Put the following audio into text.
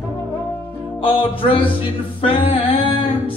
All dressed in fancy.